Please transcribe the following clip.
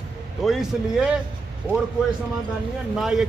तो इसलिए और कोई समाधान नहीं है ना ये।